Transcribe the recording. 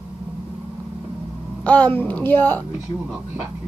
Yeah. At least you're not.